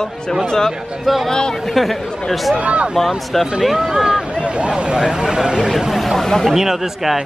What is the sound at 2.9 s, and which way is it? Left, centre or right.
Speech, centre.